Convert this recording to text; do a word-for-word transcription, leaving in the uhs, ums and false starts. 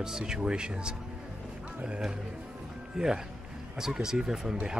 Situations. Um, yeah, as you can see, even from the